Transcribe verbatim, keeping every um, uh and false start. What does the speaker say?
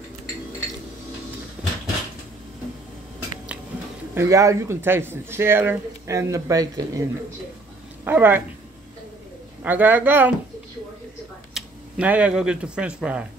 And y'all, you can taste the cheddar and the bacon in it. All right. I gotta go. Now I gotta go get the French fries.